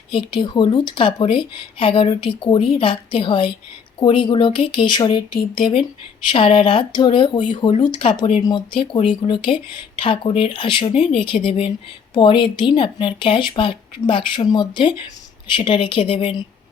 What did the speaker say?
একটি হলুদ কাপড়ে 11টি কড়ি রাখতে হয়। কড়িগুলোকে কেশরের টিপ দেবেন। সারা রাত ধরে ওই হলুদ কাপড়ের মধ্যে কড়িগুলোকে ঠাকুরের আসনে রেখে দেবেন। পরের দিন আপনার ক্যাশ বাক্সর মধ্যে সেটা রেখে দেবেন।